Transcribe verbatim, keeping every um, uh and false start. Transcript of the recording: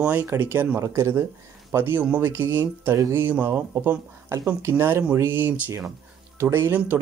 കടിക്കാൻ മറക്കരുത്. പതിയെ ഉമ്മ വയ്ക്കുകയും തഴുകുകയുമാവാം. ഒപ്പം അല്പം കിന്നാരം മൊഴിയുകയും ചെയ്യണം. തുടയിലും.